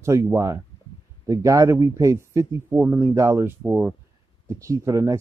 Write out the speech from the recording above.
Tell you why. The guy that we paid $54 million for to keep for the next